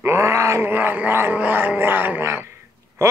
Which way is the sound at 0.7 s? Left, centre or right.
Right.